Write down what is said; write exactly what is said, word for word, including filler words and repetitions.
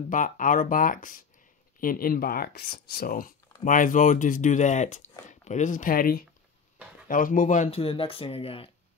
Outer box and in box. So might as well just do that. But this is Patty. Now let's move on to the next thing I got.